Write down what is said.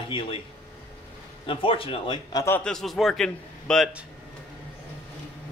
Healey. Unfortunately, I thought this was working, but